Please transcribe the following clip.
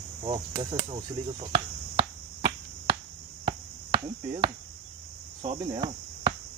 Ó, presta atenção, se liga só. Com peso. Sobe nela.